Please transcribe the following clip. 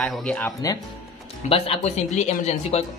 होगे आपने। बस आपको simply emergency call.